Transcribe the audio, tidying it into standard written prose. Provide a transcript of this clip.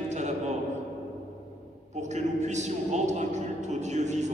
À la mort, pour que nous puissions rendre un culte au Dieu vivant.